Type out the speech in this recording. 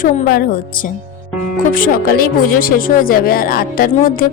সোমবার হচ্ছে। খুব সকালেই পুজো শেষ হয়ে যাবে আর 8টার মধ্যে।